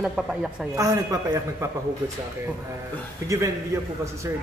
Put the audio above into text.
Nagpapaiyak sa'yo? Ah, nagpapaiyak, nagpapahugot sa akin. Given po kasi, sir.